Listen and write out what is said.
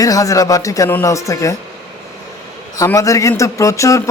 Hazra batik and house থেকে। আমাদের কিন্তু প্রচুর।